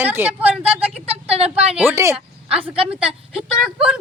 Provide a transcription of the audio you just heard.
आणखी. फोन जाता की तट्टण पाणी उठे. असं कमी तर हिथूनच फोन.